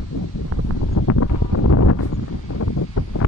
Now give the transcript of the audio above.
(no speech)